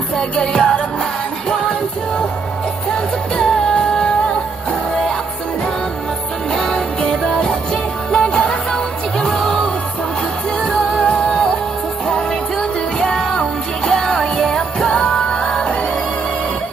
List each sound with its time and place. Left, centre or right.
0.4 s music: left
3.3 s music: centre
6.5 s music: centre